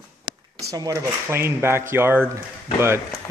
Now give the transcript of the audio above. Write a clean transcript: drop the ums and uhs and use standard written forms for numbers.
Somewhat of a plain backyard, but